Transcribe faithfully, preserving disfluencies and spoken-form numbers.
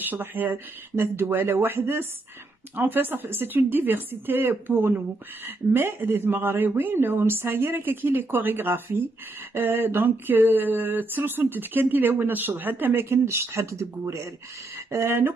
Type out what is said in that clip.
الشطح ناس دواله وحدس. En fait, c'est une diversité pour nous. Mais des tmeɣriwin ur nesɛi ara kaki les chorégraphies. Donc ttrusunt-d kan tilawin ad ceḍḥent am akken ceṭḥent deg wurar.